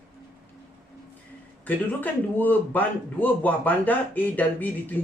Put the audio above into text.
Kedudukan dua buah bandar A dan B ditunjukkan.